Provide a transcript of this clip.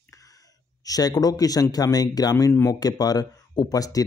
सैकड़ों की संख्या में ग्रामीण मौके पर उपस्थित।